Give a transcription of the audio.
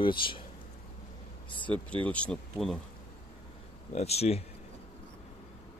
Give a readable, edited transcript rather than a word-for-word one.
Već sve prilično puno. Znači,